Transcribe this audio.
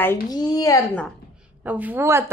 Верно. Вот.